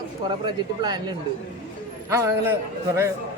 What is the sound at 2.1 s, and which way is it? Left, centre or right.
Speech, centre.